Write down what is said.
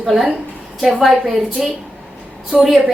பலன், செவ்வாய் பெயர்ச்சி, சூரிய.